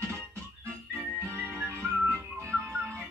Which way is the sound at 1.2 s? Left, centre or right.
Right.